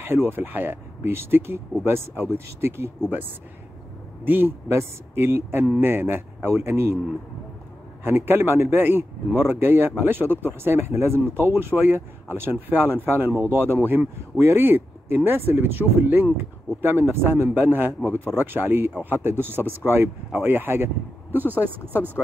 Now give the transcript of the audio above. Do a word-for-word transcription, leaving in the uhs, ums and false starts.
حلوة في الحياة، بيشتكي وبس أو بتشتكي وبس. دي بس الأنانة أو الأنين. هنتكلم عن الباقي المرة الجاية. معلش يا دكتور حسام، إحنا لازم نطول شوية علشان فعلا فعلا الموضوع ده مهم، ويا ريت الناس اللي بتشوف ال link وبتعمل نفسها من بنها وما بتفرجش عليه، أو حتى يدوسوا subscribe أو اي حاجة، دوسوا subscribe.